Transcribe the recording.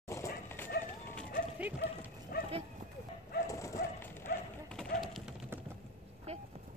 Frit. Gel. Gel.